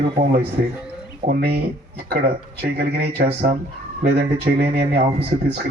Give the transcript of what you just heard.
రూపంలో ఇస్తే కొన్ని ఇక్కడ చేయగలిగినవి చేస్తాం, లేదంటే చేయలేని అన్ని ఆఫీస్కి తీసుకెళ్ళి.